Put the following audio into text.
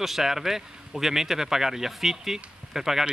Serve ovviamente per pagare gli affitti, per pagare.